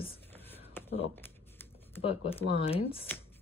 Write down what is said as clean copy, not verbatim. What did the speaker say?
Little book with lines.